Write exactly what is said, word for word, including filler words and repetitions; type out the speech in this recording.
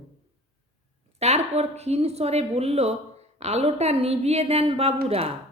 তারপর ক্ষীণ স্বরে বলল, আলোটা নিভিয়ে দেন বাবুরা।